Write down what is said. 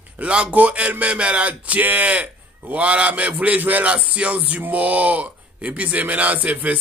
La go elle-même, elle a dit. Voilà, mais vous voulez jouer la science du mort. Et puis c'est maintenant, c'est fait.